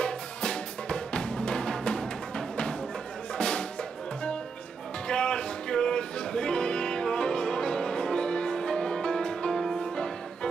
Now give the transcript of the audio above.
Casque se prive.